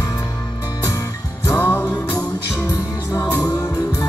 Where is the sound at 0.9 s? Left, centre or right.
Left.